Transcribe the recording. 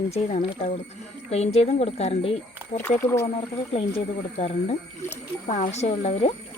ചെയ്താണ് കേട്ടോ ക്ലീൻ ചെയ്തും കൊടുക്കാറുണ്ട്. ഈ പുറത്തേക്ക് പോകുന്നവർക്കൊക്കെ ക്ലീൻ ചെയ്ത് കൊടുക്കാറുണ്ട്. അപ്പോൾ ആവശ്യമുള്ളവർ.